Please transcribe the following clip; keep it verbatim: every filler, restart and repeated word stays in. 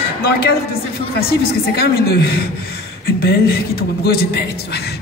Dans le cadre de Selfocratie, puisque c'est quand même une, une belle qui tombe amoureuse d'une bête.